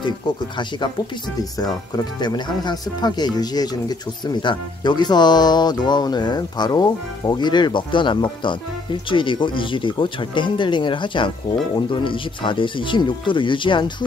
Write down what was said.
있고 그 가시가 뽑힐 수도 있어요. 그렇기 때문에 항상 습하게 유지해 주는 게 좋습니다. 여기서 노하우는 바로 먹이를 먹던 안 먹던 일주일이고 2주일이고 절대 핸들링을 하지 않고 온도는 24도에서 26도로 유지한